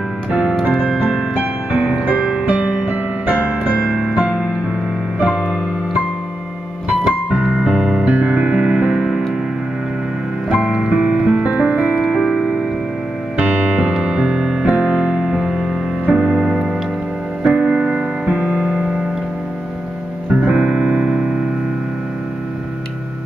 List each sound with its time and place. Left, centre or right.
0.3 s music: right
7.1 s music: right
8.1 s music: right
10.5 s music: right
12.0 s music: centre
13.4 s music: right
20.2 s music: right